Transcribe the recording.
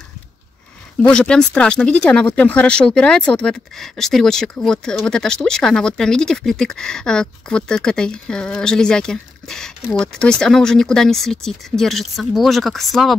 Боже, прям страшно. Видите, она вот прям хорошо упирается вот в этот штыречек. Вот эта штучка, она вот прям, видите, впритык к этой железяке. Вот, то есть она уже никуда не слетит, держится. Боже, как слава.